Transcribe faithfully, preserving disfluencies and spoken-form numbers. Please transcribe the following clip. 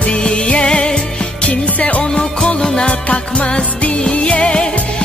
Diye, kimse onu koluna takmaz diye.